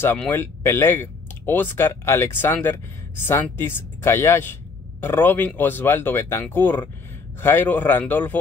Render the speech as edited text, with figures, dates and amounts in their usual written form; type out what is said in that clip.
Samuel Peleg, Oscar Alexander Santis Cayash, Robin Osvaldo Betancourt, Jairo Randolfo